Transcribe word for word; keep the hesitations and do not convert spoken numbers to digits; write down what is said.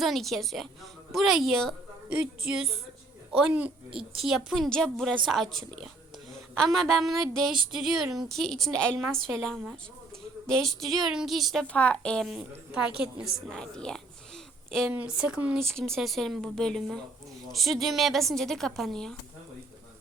on iki yazıyor. Burayı üç yüz on iki yapınca burası açılıyor. Ama ben bunu değiştiriyorum ki içinde elmas falan var. Değiştiriyorum ki işte fa-, em, fark etmesinler diye. Em, sakın bunu hiç kimseye söyleme bu bölümü. Şu düğmeye basınca da kapanıyor.